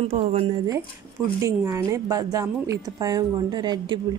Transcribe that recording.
പോകുന്നത് പുഡിങ്ങാണ്. ബദാമും ഈത്തപ്പഴവും കൊണ്ട് ഒരു അടിപൊളി.